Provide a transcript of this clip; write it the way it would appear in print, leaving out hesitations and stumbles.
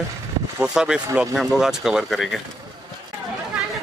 वो सब इस ब्लॉग में हम लोग आज कवर करेंगे।